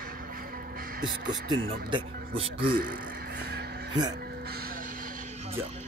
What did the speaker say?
East Coast Norte, what's good? Yo.